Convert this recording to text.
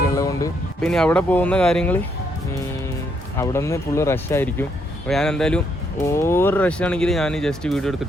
ഉള്ളതുകൊണ്ട് പിന്നെ അവിടെ പോകുന്ന കാര്യങ്ങൾ അവിടെ നിന്ന് ഫുള്ള് റഷായിരിക്കും. അപ്പോൾ ഞാൻ എന്തായാലും ഓവർ റഷാണെങ്കിൽ ഞാൻ ജസ്റ്റ് വീഡിയോ എടുത്തിട്ട്.